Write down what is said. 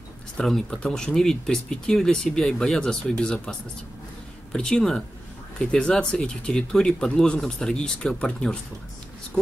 Страны, потому что не видят перспективы для себя и боятся за свою безопасность. Причина – китайизация этих территорий под лозунгом стратегического партнерства.